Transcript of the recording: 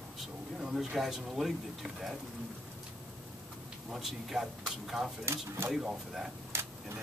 So, you know, there's guys in the league that do that. And once he got some confidence and played off of that, and